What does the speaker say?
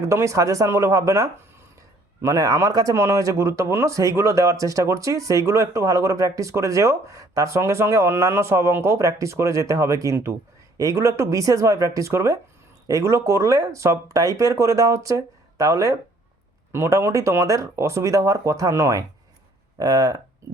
একদমই সাজেশান বলে ভাববে না, মানে আমার কাছে মনে হয়েছে গুরুত্বপূর্ণ, সেইগুলো দেওয়ার চেষ্টা করছি। সেইগুলো একটু ভালো করে প্র্যাকটিস করে যেও, তার সঙ্গে সঙ্গে অন্যান্য সব অঙ্কও প্র্যাকটিস করে যেতে হবে, কিন্তু এইগুলো একটু বিশেষভাবে প্র্যাকটিস করবে। এগুলো করলে সব টাইপের করে দেওয়া হচ্ছে, তাহলে মোটামুটি তোমাদের অসুবিধা হওয়ার কথা নয়।